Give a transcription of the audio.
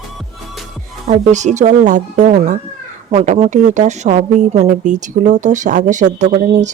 আর বেশি জল লাগবেও না, মোটামুটি এটা সবই মানে বীজগুলোও তো আগে সেদ্ধ করে নিয়েছি।